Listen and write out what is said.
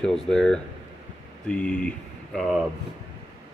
Details there. The